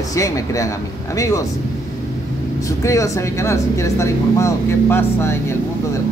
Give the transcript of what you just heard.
Recién me crean a mí. Amigos, suscríbanse a mi canal si quieren estar informado qué pasa en el mundo del